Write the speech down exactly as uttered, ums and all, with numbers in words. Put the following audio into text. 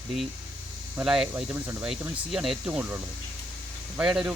D മുതലായ vitamins ഉണ്ട്. Vitamin C ആണ് ഏറ്റവും കൂടുതലുള്ളത്. പപ്പായയുടെ ഒരു.